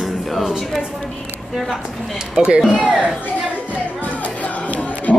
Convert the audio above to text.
Do you guys want to be? They're about to come in. Okay.